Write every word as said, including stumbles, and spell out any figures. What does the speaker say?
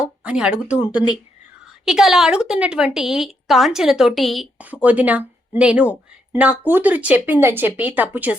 అని అడుగుతూ ఉంటుంది. ఇక అలా అడుగుతున్నటువంటి కాంచనతోటి, వదిన, నేను నా కూతురు చెప్పిందని చెప్పి తప్పు చేస్తాను.